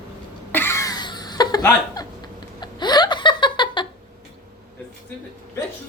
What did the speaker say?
Lan! Ver şunu.